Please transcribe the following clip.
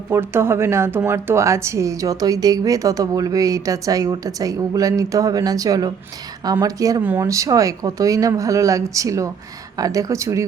পরতে হবে না, তোমার তো আছে, যতই দেখবে তত বলবে এটা চাই ওটা চাই, ওগুলা নিতে হবে না, চলো। আমার কি আর মন সয়, কতই না ভালো লাগছিল। আর দেখো চুড়ি।